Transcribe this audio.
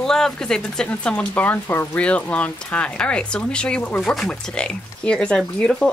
Love because they've been sitting in someone's barn for a real long time. All right, so let me show you what we're working with today. Here is our beautiful